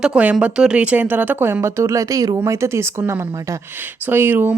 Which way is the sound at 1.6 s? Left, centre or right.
Right.